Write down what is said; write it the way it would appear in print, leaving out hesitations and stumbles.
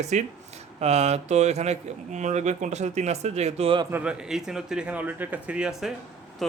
Acid. তো এখানে মনে রাখবেন কোনটার সাথে 3 আছে, যেহেতু আপনার HNO3 এখানে অলরেডি একটা 3 আছে, তো।